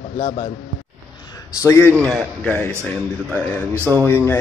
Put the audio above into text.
Laban. So yun nga guys, ayan dito tayo. Ayan. So yun nga.